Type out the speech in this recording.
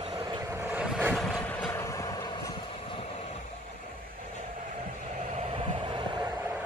(no speech)